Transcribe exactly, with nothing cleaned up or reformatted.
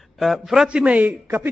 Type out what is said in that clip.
Frații mei, capitolul